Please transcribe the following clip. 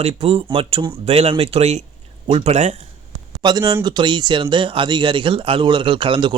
மற்றும் வேளாண்மைத்துறை உள்பட 14 துறையைச் சேர்ந்த அதிகாரிகள், அலுவலர்கள் கலந்து.